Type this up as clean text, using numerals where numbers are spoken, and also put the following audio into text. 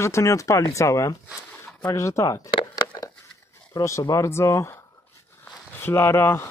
Że to nie odpali całe. Także tak. Proszę bardzo. Flara.